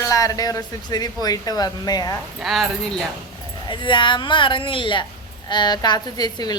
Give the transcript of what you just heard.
ആരുടെ റിസപ്ഷനിൽ പോയിട്ട് വന്നയാ. ഞാൻ അറിഞ്ഞില്ല. അമ്മ അറിഞ്ഞില്ല. കാത്തു ചേച്ചി.